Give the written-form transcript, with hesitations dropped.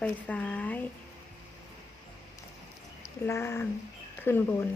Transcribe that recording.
ไปซ้าย ล่างขึ้นบน